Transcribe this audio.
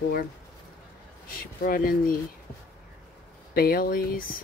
She brought in the Baileys.